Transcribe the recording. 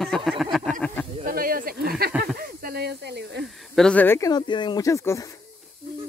Solo yo sé. Solo yo sé, Pero se ve que no tienen muchas cosas.